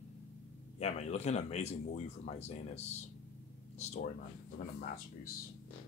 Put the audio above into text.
Yeah, man, you're looking at an amazing movie for Mike Zaneis story, man. Looking at a masterpiece.